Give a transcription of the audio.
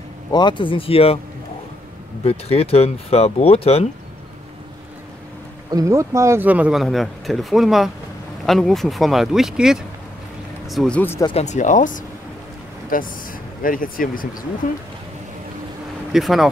Orte sind hier betreten verboten. Und im Notfall soll man sogar noch eine Telefonnummer anrufen, bevor man da durchgeht. So sieht das Ganze hier aus. Das werde ich jetzt hier ein bisschen besuchen. Hier fahren auch